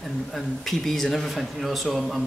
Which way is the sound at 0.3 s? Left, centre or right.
Centre.